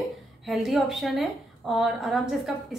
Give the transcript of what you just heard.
Healthy option है और आराम से इसका।